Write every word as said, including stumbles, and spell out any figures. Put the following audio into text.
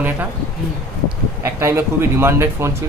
এটা এক টাইমে খুবই ডিমান্ডেড ফোন ছিল।